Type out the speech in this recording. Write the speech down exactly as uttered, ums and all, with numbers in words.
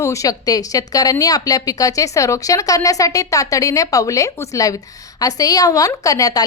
होऊ शकते. शेतकऱ्यांनी आपल्या पिकाचे संरक्षण करण्यासाठी तातडीने पावले उचलावीत, असेही आवाहन करण्यात आले.